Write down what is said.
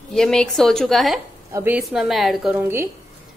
ये मिक्स हो चुका है। अभी इसमें मैं ऐड करूंगी।